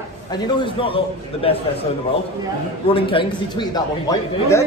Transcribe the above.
And you know who's not the best wrestler in the world? Ronan King, because he tweeted that one point. He did.